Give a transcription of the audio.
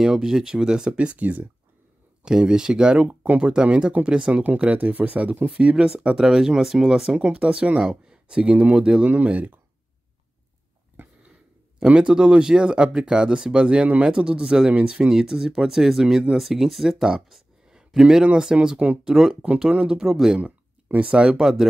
É o objetivo dessa pesquisa, que é investigar o comportamento da compressão do concreto reforçado com fibras através de uma simulação computacional, seguindo o modelo numérico. A metodologia aplicada se baseia no método dos elementos finitos e pode ser resumida nas seguintes etapas. Primeiro, nós temos o contorno do problema, o ensaio padrão.